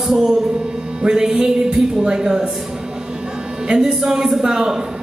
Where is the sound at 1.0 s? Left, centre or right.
Centre.